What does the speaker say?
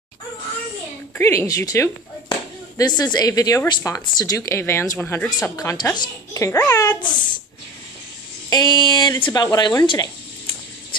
Greetings, YouTube. This is a video response to Duke Avan's 100 sub contest. Congrats! And it's about what I learned today.